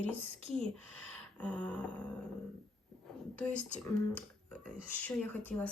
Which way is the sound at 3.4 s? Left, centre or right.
Centre.